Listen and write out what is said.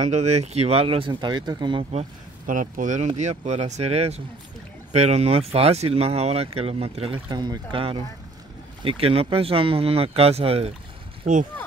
Tratando de esquivar los centavitos como fue para poder un día poder hacer eso. Pero no es fácil, más ahora que los materiales están muy caros. Y que no pensamos en una casa de... Uf.